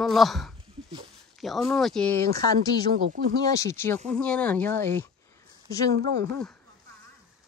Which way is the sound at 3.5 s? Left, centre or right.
Centre.